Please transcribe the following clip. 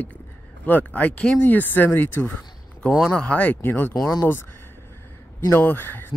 Look, I came to Yosemite to go on a hike, you know, go on those, you know,